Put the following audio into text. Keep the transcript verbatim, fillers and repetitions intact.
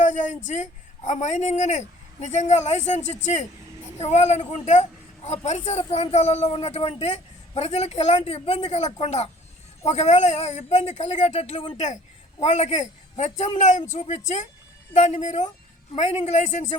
చేయించి ఆ మైనింగ్ని నిజంగా లైసెన్స్ ఇచ్చి ఇవ్వాలనుకుంటే ఆ పరిసర ప్రాంతాలలో ఉన్నటువంటి ప్రజలకు ఎలాంటి ఇబ్బంది కలగకుండా, ఒకవేళ ఇబ్బంది కలిగేటట్లు ఉంటే వాళ్ళకి ప్రత్యామ్నాయం చూపించి దాన్ని మీరు మైనింగ్ లైసెన్స్.